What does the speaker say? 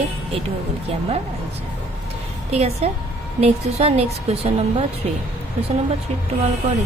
এইটো হৈ গ'ল কি আমাৰ আনচাৰ। ঠিক আছে, নেক্সট চোৱা, next question number 3। Question number 3ত তোমালোকৰ।